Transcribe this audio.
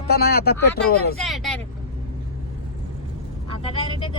आता नाही, आता पेट्रोल. डायरेक्ट, आता डायरेक्ट.